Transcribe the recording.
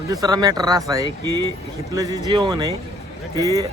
दुसरा मॅटर असा आहे की इथलं जे जेवण आहे ते.